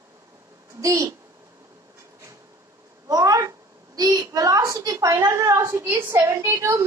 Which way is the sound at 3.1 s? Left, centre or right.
Right.